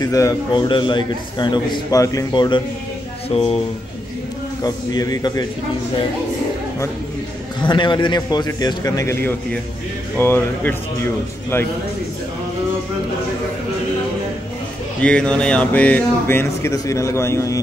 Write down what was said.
Is a powder, like it's kind of sparkling powder, so ये भी काफ़ी अच्छी चीज़ है और खाने वाली तो नहीं, ऑफकोर्स ये टेस्ट करने के लिए होती है। और it's huge, like ये इन्होंने यहाँ पे वेंस की तस्वीरें लगवाई हुई हैं।